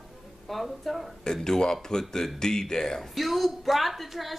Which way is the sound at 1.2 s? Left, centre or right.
Centre.